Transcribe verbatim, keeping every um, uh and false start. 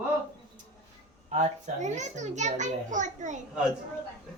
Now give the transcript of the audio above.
आज चांगली संधी आली आहे. आज.